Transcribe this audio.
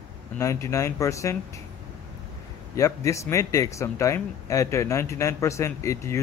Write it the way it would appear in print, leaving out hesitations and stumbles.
99%. Yep, this may take some time. At 99% it